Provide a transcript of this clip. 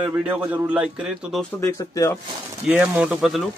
Video को जरूर like करें। तो दोस्तों देख सकते हैं आप, ये है मोटू पतलू।